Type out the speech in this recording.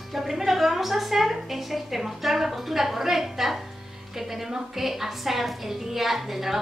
Lo primero que vamos a hacer es mostrar la postura correcta que tenemos que hacer el día del trabajo.